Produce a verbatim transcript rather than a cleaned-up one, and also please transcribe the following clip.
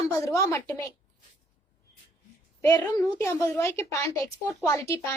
ஐம்பது ரூபா மட்டுமே. வெறும் நூத்தி ஐம்பது ரூபாய்க்கு pant, export quality pant.